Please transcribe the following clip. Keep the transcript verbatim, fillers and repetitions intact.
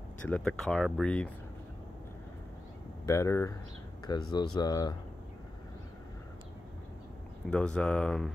to let the car breathe better, 'cause those, uh, those, um,